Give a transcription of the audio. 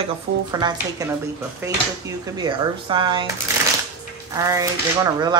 Like a fool for not taking a leap of faith with you. Could be an earth sign. All right, they're going to realize.